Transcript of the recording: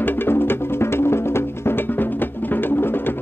(no speech)